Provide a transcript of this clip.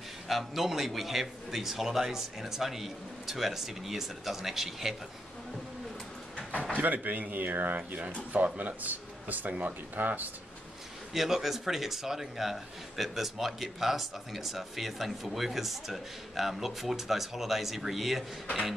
Normally we have these holidays, and it's only 2 out of 7 years that it doesn't actually happen. You've only been here, 5 minutes. This thing might get passed. Yeah, look, it's pretty exciting that this might get passed. I think it's a fair thing for workers to look forward to those holidays every year, and